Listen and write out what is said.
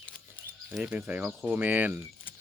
อันนี้เป็นสายของโคแมน